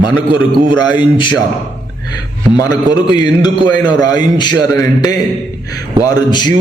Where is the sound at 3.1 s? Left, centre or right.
Centre.